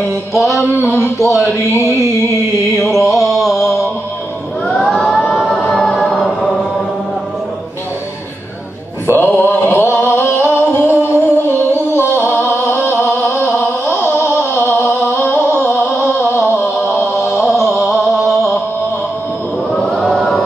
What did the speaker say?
قمطريرا. فوقاهم الله.